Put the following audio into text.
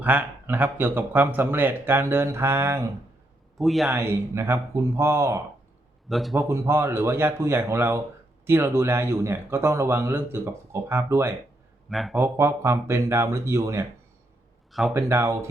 พระนะครับ เกี่ยวกับความสำเร็จการเดินทาง ผู้ใหญ่นะครับ คุณพ่อ โดยเฉพาะคุณพ่อหรือว่าญาติผู้ใหญ่ของเราที่เราดูแลอยู่เนี่ยก็ต้องระวังเรื่องเกี่ยวกับสุขภาพด้วยนะเพราะว่าความเป็นดาวมฤตยูเนี่ย เขาเป็นดาว